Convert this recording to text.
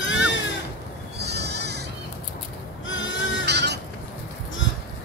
(no speech)